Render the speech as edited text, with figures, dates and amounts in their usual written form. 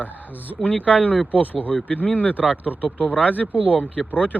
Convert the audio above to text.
З унікальною послугою підмінний трактор, тобто в разі поломки протягом